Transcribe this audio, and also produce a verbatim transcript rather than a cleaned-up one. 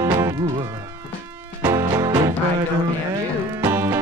If I don't have you.